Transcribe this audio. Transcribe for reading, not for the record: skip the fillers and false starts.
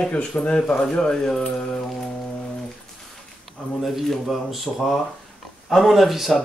Que je connais par ailleurs et à mon avis, on saura. À mon avis, ça.